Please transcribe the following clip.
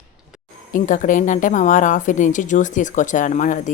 ఇంకా అక్కడ ఏంటంటే మా వారు ఆఫీస్ నుంచి జ్యూస్ తీసుకొచ్చారనమాట. అది.